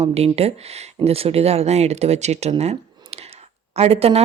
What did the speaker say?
அப்படின்ட்டு இந்த சுடிதார் தான் எடுத்து வச்சிட்ருந்தேன். அடுத்த நாள்.